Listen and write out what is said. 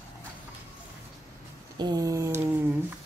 In.